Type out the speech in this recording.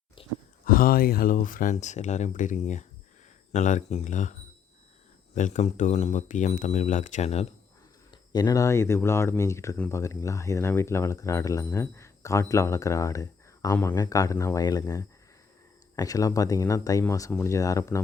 Hi hello friends, எல்லோரும் எப்படி இருக்கீங்க? நல்லா இருக்கீங்களா? Welcome to நம்ம PM Tamil vlog channel. என்னடா இது இவ்வளோ ஆடு மேய்ஞ்சிக்கிட்டு இருக்குன்னு பார்க்குறீங்களா? இதெல்லாம் வீட்டில் வளர்க்குற ஆடு இல்லைங்க, காட்டில் வளர்க்குற ஆடு. ஆமாங்க, காடுனா வயலுங்க. ஆக்சுவலாக பார்த்தீங்கன்னா தை மாதம் முடிஞ்சது, அரப்புனா.